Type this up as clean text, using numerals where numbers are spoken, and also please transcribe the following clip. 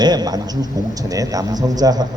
만주 봉천의 남성자.